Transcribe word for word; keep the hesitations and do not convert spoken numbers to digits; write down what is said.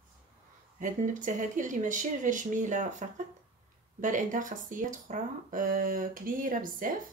هاد النبتة هذه اللي ماشي غير جميلة فقط، بل عندها خاصيات أخرى آه، كبيرة بزاف.